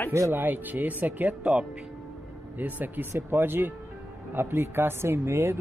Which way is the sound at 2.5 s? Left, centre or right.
Right.